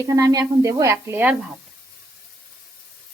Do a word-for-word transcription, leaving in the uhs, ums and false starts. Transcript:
এখানে আমি এখন দেবো এক লেয়ার ভাত।